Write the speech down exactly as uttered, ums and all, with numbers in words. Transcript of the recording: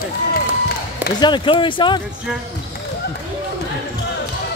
Is that a Curry shot? Good shooting.